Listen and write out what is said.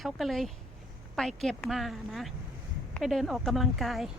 เขาก็เลย ไปเก็บมานะ ไปเดินออกกำลังกาย